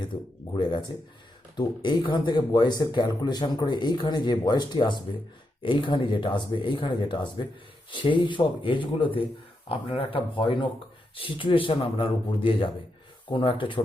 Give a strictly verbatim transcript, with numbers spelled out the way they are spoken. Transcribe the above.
যেহেতু ঘুরে গেছে, তো এইখান থেকে বয়সের ক্যালকুলেশন করে এইখানে যে বয়সটি আসবে, এইখানে যেটা আসবে, এইখানে যেটা আসবে, সেই সব এজগুলোতে আপনার একটা ভয়ানক সিচুয়েশান আপনার উপর দিয়ে যাবে। কোনো একটা ছোট।